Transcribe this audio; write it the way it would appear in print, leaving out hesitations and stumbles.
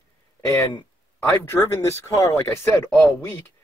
And I've driven this car, like I said, all week.